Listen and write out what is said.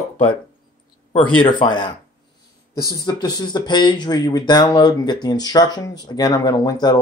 But we're here to find out. This is the page where you would download and get the instructions. Again, I'm going to link that